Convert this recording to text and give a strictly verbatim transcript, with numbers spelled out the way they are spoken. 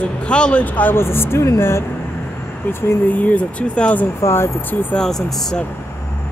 The college I was a student at between the years of two thousand five to two thousand seven.